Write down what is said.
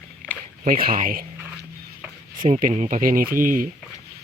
ไว้ขาย ซึ่งเป็นประเพณีที่